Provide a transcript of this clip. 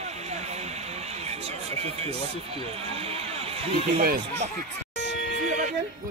Watch it here, watch it here. Keep it well.